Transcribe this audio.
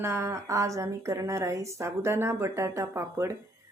आज आम्ही करणार आहे साबुदाणा बटाटा पापड.